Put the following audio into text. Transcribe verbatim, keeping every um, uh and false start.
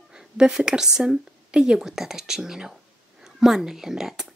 በፍቅር ስም እየጎተተችኝ ነው። ማንን ልምረጥ?